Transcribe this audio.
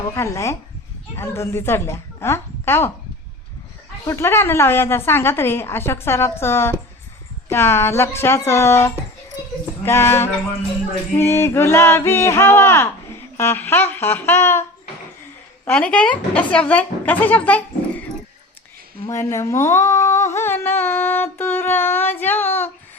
खाल्लाय आणि धुंदी चढल्या. हा का हो, कुठलं गाणं लावूया जरा सांगा तरी. अशोक सराफचं का लक्षाचं का ही गुलाबी हवा? हा हा हा हा. आणि काय रे? कसं शब्द आहे, कसा शब्द आहे? मनमोहना तू राजा.